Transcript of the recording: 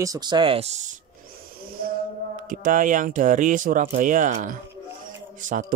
Sukses. Kita yang dari Surabaya. 1.